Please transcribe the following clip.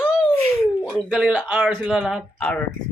Ang galing nila, R sila lahat. R.